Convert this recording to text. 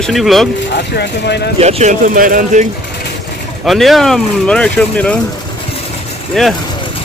The vlog. I trying to mine and Yeah, trying to mine and thing. And yeah, you know. Yeah.